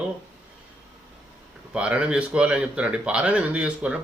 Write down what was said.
పారాయణం చేసుకోవాలి అని చెప్తారండి. పారాయణం ఎందుకు చేసుకోవాలంటే